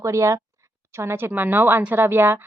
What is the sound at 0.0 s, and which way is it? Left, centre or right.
A woman's voice, right.